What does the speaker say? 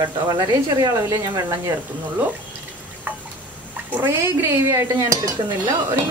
കേട്ടോ. വളരെ ചെറിയ അളവിലേ ഞാൻ വെള്ളം ചേർക്കുന്നുള്ളൂ. കുറേ ഗ്രേവി ആയിട്ട് ഞാൻ എടുക്കുന്നില്ല. ഒരു